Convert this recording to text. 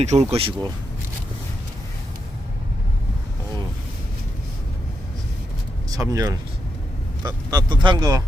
좋을 것이고. 3열 따뜻한 거.